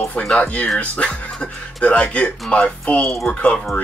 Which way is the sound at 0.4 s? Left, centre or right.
Left.